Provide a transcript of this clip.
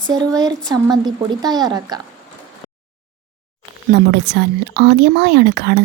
ചെറുപയർ ചമ്മന്തിപ്പൊടി തയ്യാറാക്കാം. നമ്മുടെ ചാനൽ ആദ്യമായാണ് കാണുന്നത്.